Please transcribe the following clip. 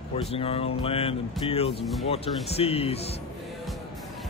Poisoning our own land and fields and the water and seas.